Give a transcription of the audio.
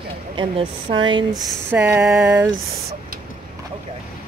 And the sign says